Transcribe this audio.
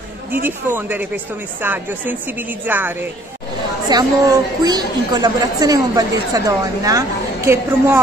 Di diffondere questo messaggio, sensibilizzare. Siamo qui in collaborazione con Valdelsa Donna, che promuove